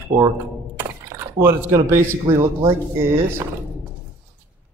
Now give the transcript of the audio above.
Or what it's going to basically look like is